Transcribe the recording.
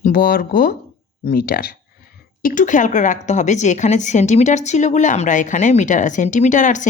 বর্গ মিটার। একটু খেয়াল করে রাখতে হবে যে এখানে সেন্টিমিটার ছিল বলে আমরা এখানে মিটার, সেন্টিমিটার আর।